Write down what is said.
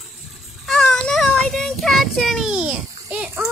Oh no, I didn't catch any. It